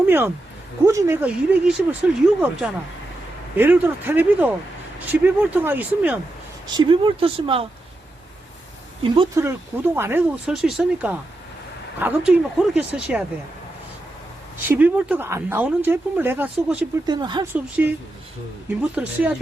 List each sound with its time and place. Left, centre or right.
0.0 s a sound: centre
0.9 s speech: centre
6.7 s speech: centre
9.1 s speech: centre
14.7 s speech: centre
18.7 s speech: centre